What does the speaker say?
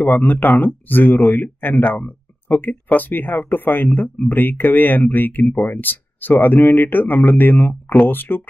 വന്നിട്ടാണ് സീറോയിൽ എൻഡ് ആവുന്നത്. Okay, first we have to find the break away and break in points. So അതിന് വേണ്ടിയിട്ട് നമ്മൾ എന്ത് ചെയ്യുന്നു? Close loop.